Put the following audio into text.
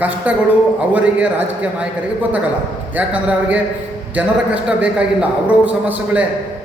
ಕಷ್ಟಗಳು ಅವರಿಗೆ, ರಾಜಕೀಯ ನಾಯಕರಿಗೆ ಗೊತ್ತಾಗಲ್ಲ. ಯಾಕಂದರೆ ಅವರಿಗೆ ಜನರ ಕಷ್ಟ ಬೇಕಾಗಿಲ್ಲ, ಅವರವ್ರ ಸಮಸ್ಯೆಗಳೇ.